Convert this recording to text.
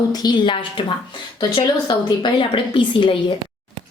સૌથી લાસ્ટમાં. તો ચલો, સૌથી પહેલાં આપણે પીસી લઈએ.